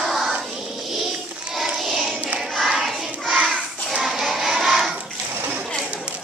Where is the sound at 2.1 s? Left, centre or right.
Right.